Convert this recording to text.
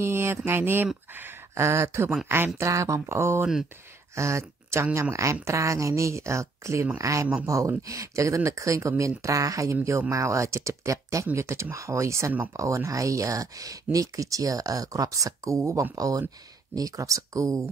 ថ្ងៃនេះធ្វើបង្អែមត្រាវបងប្អូន ចង់ញ៉ាំបង្អែមត្រាវថ្ងៃនេះ ឃ្លានបង្អែមបងប្អូន អញ្ចឹងទៅនឹកឃើញក៏មានត្រា ហើយខ្ញុំយកមកចិត្តផ្ទះ ខ្ញុំយកទៅចំហុយសិនបងប្អូន។ ហើយនេះគឺជាគ្រាប់សាគូបងប្អូន នេះគ្រាប់សាគូ។